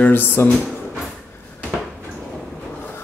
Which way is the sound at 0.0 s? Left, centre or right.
Left.